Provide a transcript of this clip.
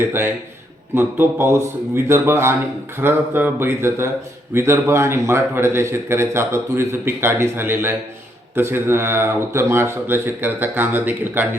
येत आहे. मग तो पाऊस विदर्भ आणि खरं तर बघितलं तर विदर्भ आणि मराठवाड्यातल्या शेतकऱ्याचं आता तुरीचं पीक काढणीस आलेलं आहे. तसेच उत्तर महाराष्ट्रातल्या शेतकऱ्याचा कांदा देखील काढणी.